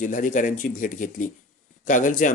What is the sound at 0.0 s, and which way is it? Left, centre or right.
Speech, left.